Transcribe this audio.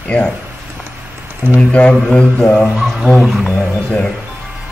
Yeah, we're gonna build a home there.